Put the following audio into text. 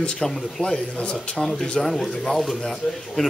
Come into play, and there's a ton of design work involved in that. In a